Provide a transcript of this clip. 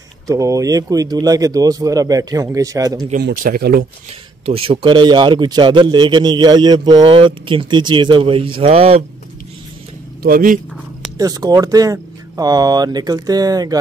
तो ये कोई दूल्हा के दोस्त वगैरह बैठे होंगे, शायद उनके मोटरसाइकिल हो। तो शुक्र है यार कोई चादर लेके नहीं गया, ये बहुत कीमती चीज़ है भाई साहब। तो अभी इसको ओढ़ते हैं और निकलते हैं।